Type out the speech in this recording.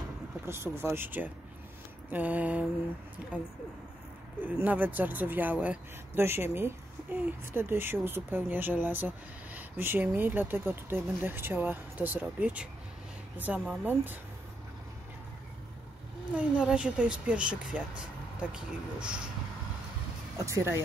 po prostu gwoździe, nawet zardzewiałe, do ziemi i wtedy się uzupełnia żelazo w ziemi, dlatego tutaj będę chciała to zrobić za moment. No i na razie to jest pierwszy kwiat, taki już otwierający.